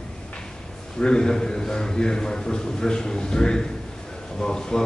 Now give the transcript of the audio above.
Really happy that I'm here. My first impression is great about club.